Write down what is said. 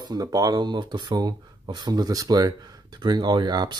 From the bottom of the phone, or from the display, to bring all your apps.